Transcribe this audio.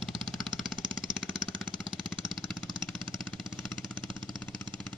(no speech)